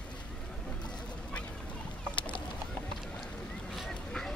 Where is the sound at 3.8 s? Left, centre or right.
Centre.